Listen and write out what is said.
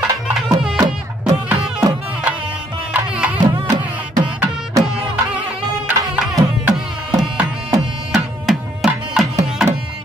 (no speech)